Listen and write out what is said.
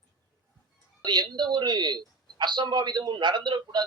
எந்த ஒரு அசம்பாவிதமும் நடந்துடக்கூடாது.